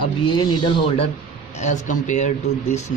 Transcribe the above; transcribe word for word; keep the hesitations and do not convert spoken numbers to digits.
अब ये needle holder as compare to this.